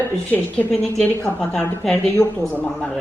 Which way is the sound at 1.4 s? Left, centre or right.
Centre.